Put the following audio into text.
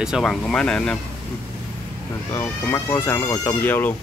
Sao bằng con máy này anh em. Con mắt báo xăng nó còn trong gieo luôn.